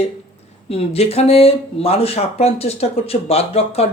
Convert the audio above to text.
যেখানে মানুষ আপ্রাণ চেষ্টা করছে বাঁধ রক্ষার।